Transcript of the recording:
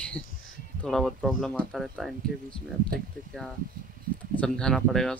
थोड़ा बहुत प्रॉब्लम आता रहता है इनके बीच में। अब देखते क्या समझाना पड़ेगा।